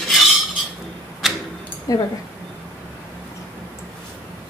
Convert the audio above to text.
हे बघा.